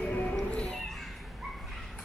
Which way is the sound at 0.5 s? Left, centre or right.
Left.